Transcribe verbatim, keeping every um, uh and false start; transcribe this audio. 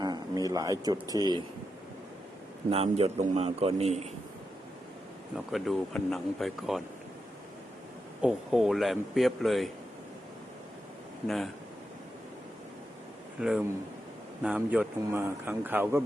มีหลายจุดที่ น้ำหยดลงมาก็นี่ เราก็ดูผนังไปก่อน โอ้โห แหลมเปียบเลย นะ เริ่ม น้ำหยดลงมาขังขาวก็